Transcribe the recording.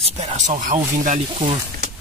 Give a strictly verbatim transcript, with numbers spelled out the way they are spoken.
Esperar só o Raul vir dali com.